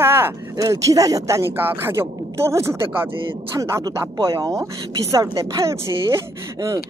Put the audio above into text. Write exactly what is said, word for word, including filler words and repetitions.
기다렸다니까 가격 떨어질 때까지. 참 나도 나빠요. 비쌀 때 팔지. 응.